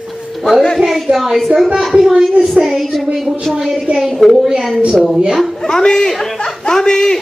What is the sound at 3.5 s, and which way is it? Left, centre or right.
Speech, centre.